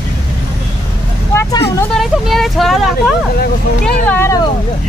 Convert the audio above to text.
बच्चा हुनुहुँदो रहेछ मेरै छोरा जस्तो, त्यही भएर हो।